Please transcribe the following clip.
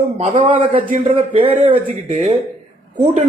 மதவாத கட்சின்றத பேரே வச்சுக்கிட்டு கூட்டணி.